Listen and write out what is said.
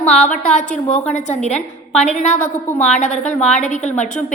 மாவட்ட ஆட்சியர் மோகனச்சந்திரன் 12ஆம் வகுப்பு மாணவர்கள், மாணவிகள் மற்றும்